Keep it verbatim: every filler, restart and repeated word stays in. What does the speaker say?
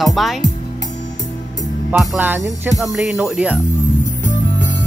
Sáu bãi hoặc là những chiếc âm ly nội địa.